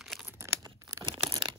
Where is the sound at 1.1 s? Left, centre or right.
Centre.